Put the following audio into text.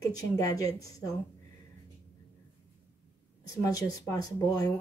kitchen gadgets. So as much as possible, I